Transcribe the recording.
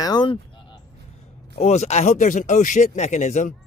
Well, I hope there's an oh shit mechanism.